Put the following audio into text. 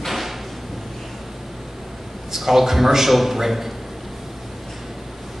It's called commercial brick.